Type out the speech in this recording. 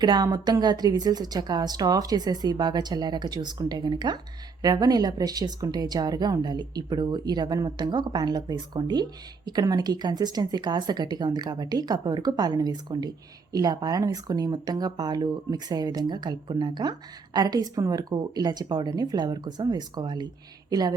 ఇక్కడ మొత్తంగా 3 విజిల్స్ వచ్చాక స్టవ్ ఆఫ్ చేసేసి బాగా చల్లారాక చూసుకుంటే కనుక రవ్వని ఇలా ప్రెస్ చేసుకుంటే జారుగా ఉండాలి. ఇప్పుడు ఈ రవ్వను మొత్తంగా ఒక ప్యాన్లోకి వేసుకోండి. ఇక్కడ మనకి కన్సిస్టెన్సీ కాస్త గట్టిగా ఉంది కాబట్టి కప్పు వరకు పాలను వేసుకోండి. ఇలా పాలను వేసుకుని మొత్తంగా పాలు మిక్స్ అయ్యే విధంగా కలుపుకున్నాక అర టీ స్పూన్ వరకు ఇలాచి పౌడర్ని ఫ్లేవర్ కోసం వేసుకోవాలి. ఇలా.